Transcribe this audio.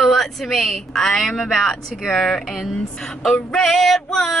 A lot to me. I am about to go and a red one.